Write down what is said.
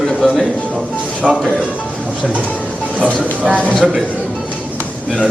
Shock అయ్యాడు, upset అయ్యాడు. నేను.